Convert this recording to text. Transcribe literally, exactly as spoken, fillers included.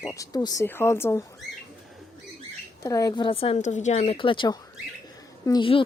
Pocztusy chodzą. Teraz jak wracałem, to widziałem, jak leciał niziutko.